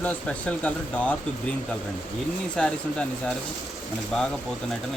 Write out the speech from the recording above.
Special colour dark green colour అండి. ఎన్ని శారీస్ ఉంటే అన్ని శారీస్ మనకి బాగా పోతున్నట్టు.